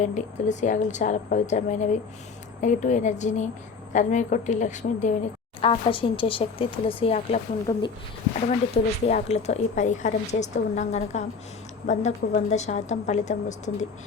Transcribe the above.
తులసి ఆకులు చాలా పవిత్రమైనవి. నెగిటివ్ ఎనర్జీని తరిమి కొట్టి లక్ష్మీదేవిని ఆకర్షించే శక్తి తులసి ఆకులకు ఉంటుంది. అటువంటి తులసి ఆకులతో ఈ పరిహారం చేస్తూ ఉన్నాం కనుక 100కు 100% ఫలితం వస్తుంది.